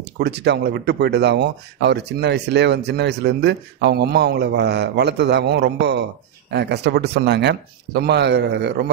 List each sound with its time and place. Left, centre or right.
0.0 s speech: right